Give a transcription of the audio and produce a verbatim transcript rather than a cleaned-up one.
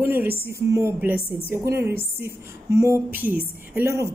Going to receive more blessings. You're going to receive more peace. A lot of